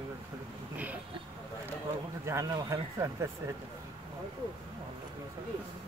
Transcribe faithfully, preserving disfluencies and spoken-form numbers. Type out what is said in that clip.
ଜାନ।